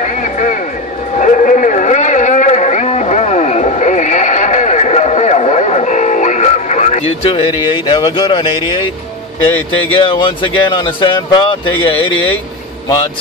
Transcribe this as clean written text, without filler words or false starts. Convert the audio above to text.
Just give me 1 more dB. You too, 88. Have a good one, 88. Hey, take care once again on the Sand Prowl. Take care, 88. Mod.